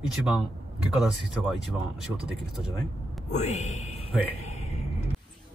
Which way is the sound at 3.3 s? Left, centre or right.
Centre.